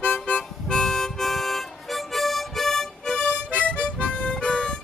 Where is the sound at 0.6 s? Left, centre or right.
Centre.